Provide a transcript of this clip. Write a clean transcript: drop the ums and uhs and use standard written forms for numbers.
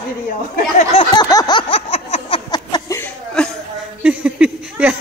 Video. Yeah.